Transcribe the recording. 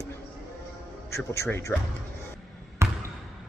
Triple tray drop.